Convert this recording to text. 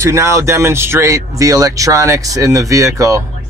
To now demonstrate the electronics in the vehicle.